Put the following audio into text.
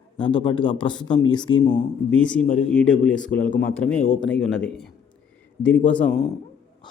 దాంతోపాటుగా ప్రస్తుతం ఈ స్కీము బీసీ మరియు ఈడబ్ల్యూఎస్ కులాలకు మాత్రమే ఓపెన్ అయ్యి ఉన్నది. దీనికోసం.